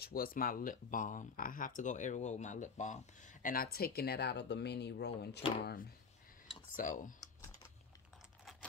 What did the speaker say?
Was my lip balm. I have to go everywhere with my lip balm. And I taken that out of the mini Rowan charm. So.